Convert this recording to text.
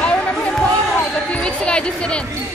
I remember him playing like a few weeks ago. I just didn't.